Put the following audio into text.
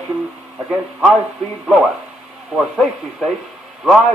Against high-speed blowout. For safety's sake, drive.